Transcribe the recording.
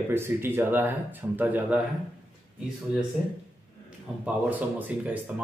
Capacity ज़्यादा है, क्षमता ज़्यादा है, इस वजह से हम पावर सब मशीन का इस्तेमाल।